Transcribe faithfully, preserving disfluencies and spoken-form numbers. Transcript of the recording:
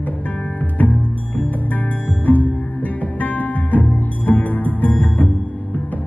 (no speech)